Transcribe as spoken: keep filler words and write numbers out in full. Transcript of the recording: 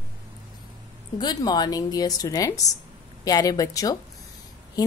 Good morning dear students. प्यारे बच्चों।